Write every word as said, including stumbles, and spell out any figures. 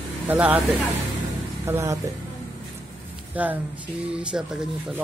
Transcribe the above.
Kalahati. Kalahati. Yan, si Sir taga Newton.